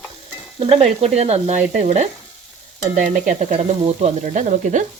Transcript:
നമ്മുടെ മെഴുക്കുവരട്ടി നന്നായിട്ട് ഇവിടെ എണ്ണയ്ക്കകത്ത് കിടന്ന് മൂത്ത് വന്നിട്ടുണ്ട്. നമുക്കിത്